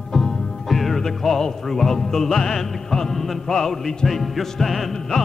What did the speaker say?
Hear the call throughout the land, come and proudly take your stand.